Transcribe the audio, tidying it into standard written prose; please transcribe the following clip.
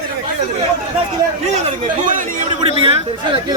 நீங்க எப்படி பிடிப்பீங்க?